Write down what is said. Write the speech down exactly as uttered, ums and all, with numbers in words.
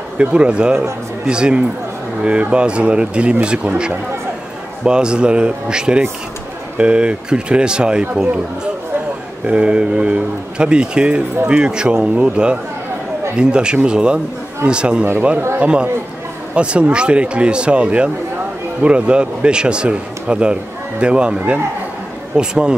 Ve burada bizim bazıları dilimizi konuşan, bazıları müşterek kültüre sahip olduğumuz, tabii ki büyük çoğunluğu da dindaşımız olan insanlar var ama asıl müşterekliği sağlayan burada beş asır kadar devam eden Osmanlı.